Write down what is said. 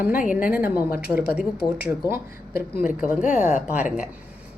என்னென்னு நம்ம மற்றொரு பதிவு போட்டிருக்கோம். விருப்பம் இருக்கவங்க பாருங்கள்.